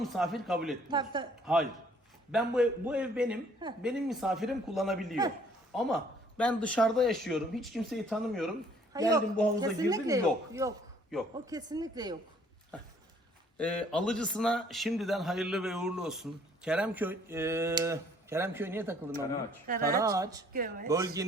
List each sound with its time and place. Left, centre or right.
0.0 s a man's voice: centre
0.9 s speech: centre
2.3 s a man's voice: centre
8.9 s a man's voice: centre
13.6 s a man's voice: centre
19.6 s speech: right
20.0 s speech: centre
20.5 s speech: right
20.8 s speech: centre